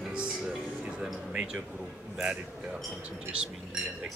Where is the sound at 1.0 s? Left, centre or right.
Centre.